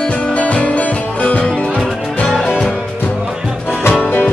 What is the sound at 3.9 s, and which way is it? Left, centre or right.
Music, left.